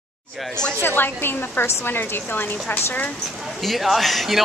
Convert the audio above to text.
Guys. What's it like being the first winner? Do you feel any pressure? Yeah, you know.